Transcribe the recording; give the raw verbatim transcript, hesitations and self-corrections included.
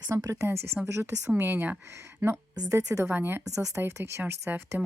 Są pretensje, są wyrzuty sumienia. No, zdecydowanie zostaje w tej książce w tym.